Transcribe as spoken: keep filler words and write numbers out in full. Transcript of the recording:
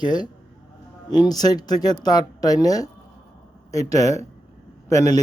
Inside থেকে তার টাইনে এটা প্যানেলে।